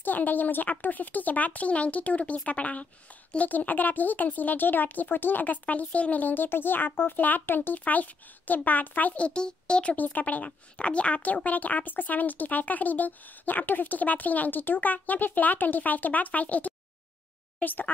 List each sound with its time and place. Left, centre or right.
0.0 s speech: left
9.9 s speech: left